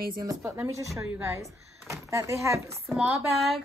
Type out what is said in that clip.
Amazing. But let me just show you guys that they have small bags.